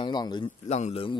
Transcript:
让人物。